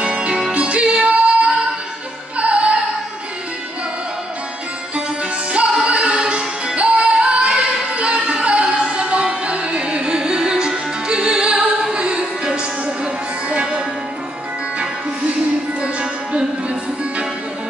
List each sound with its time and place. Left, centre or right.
0.0 s music: right
2.3 s opera: right
5.9 s music: right
15.8 s music: right